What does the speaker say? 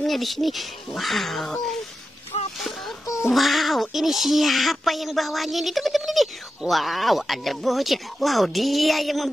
Di sini. Wow. Wow, ini siapa yang bawanya ini teman-teman ini? Wow, ada bocil. Wow, dia yang.